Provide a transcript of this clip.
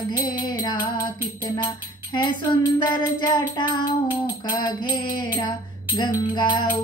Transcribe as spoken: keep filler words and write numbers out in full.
घेरा, कितना है सुंदर जटाओं का घेरा। गंगा।